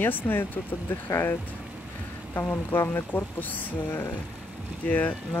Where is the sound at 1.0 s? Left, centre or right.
Left.